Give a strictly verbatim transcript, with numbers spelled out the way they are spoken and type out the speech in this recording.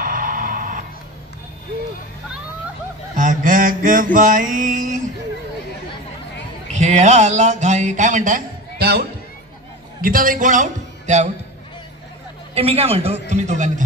अग ग बाई, खेळाला घाई. काय म्हणताय? त्या आउट. गीताताई, कोण आउट? त्या आउट. ए, मी काय म्हणतो, तुम्ही दोघांनी.